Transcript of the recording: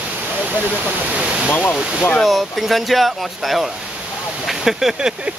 彼个登山车换一台好啦。